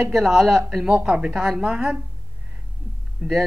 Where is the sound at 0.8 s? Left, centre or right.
Right.